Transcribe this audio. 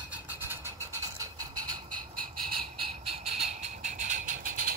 (no speech)